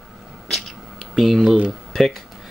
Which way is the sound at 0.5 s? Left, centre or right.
Centre.